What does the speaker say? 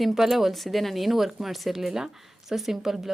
ಸಿಂಪಲ್ಲೇ ಹೊಲಿಸಿದ್ದೆ, ನಾನು ಏನೂ work ಮಾಡಿಸಿರಲಿಲ್ಲ. So simple.